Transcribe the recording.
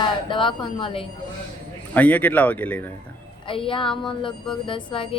દવાખાનામાં લઈને ગયા. અહીંયા કેટલા વાગે લઈને આવ્યા હતા? અહીંયા આમાં લગભગ 10 વાગે.